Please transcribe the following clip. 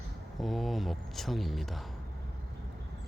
오목청입니다.